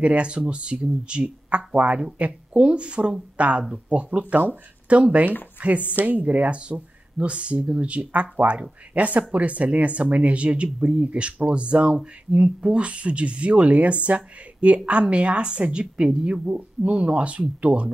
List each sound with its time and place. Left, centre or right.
0.0 s speech: right